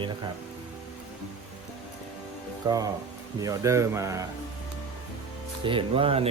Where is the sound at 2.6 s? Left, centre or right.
Centre.